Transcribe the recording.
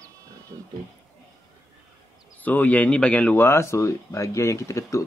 Contoh. So yang ini bahagian luar. So bahagian yang kita ketuk.